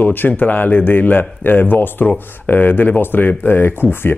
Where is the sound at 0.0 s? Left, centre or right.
Left.